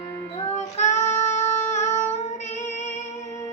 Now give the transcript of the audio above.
অন্ধকারে।